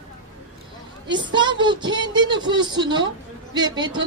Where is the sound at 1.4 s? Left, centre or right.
Centre.